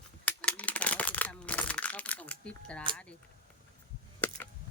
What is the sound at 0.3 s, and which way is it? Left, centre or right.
Crumpling, centre.